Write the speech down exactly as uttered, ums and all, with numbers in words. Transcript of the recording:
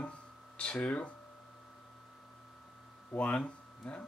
Two, one, no.